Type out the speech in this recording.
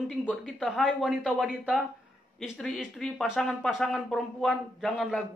Penting buat kita, hai wanita-wanita, istri-istri, pasangan-pasangan perempuan, janganlah.